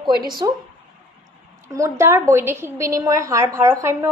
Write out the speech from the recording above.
কৈ দিছোঁ। মুদ্ৰাৰ বৈদেশিক বিনিময়ৰ হাৰ ভাৰসাম্য।